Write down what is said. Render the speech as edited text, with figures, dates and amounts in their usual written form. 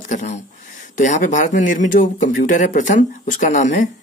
कर रहा हूँ। तो यहाँ पे भारत में निर्मित जो कंप्यूटर है प्रथम, उसका नाम है।